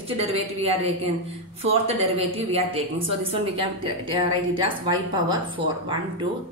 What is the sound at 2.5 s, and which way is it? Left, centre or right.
A woman's voice, centre.